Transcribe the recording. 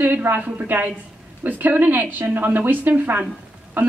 3rd Rifle Brigades, was killed in action on the Western Front on